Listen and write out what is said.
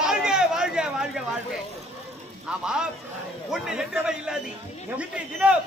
வாழ்க வாழ்க வாழ்க வாழ்க. ஆமா, ஒண்ணு என்றுமே இல்லாது இன்றைய தினம்.